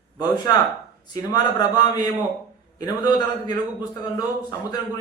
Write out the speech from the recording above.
బహుశా సినిమాల ప్రభావం ఏమో, 8వ తరగతి తెలుగు పుస్తకంలో సముద్రం గురించి.